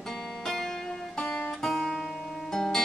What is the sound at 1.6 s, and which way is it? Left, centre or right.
Music, centre.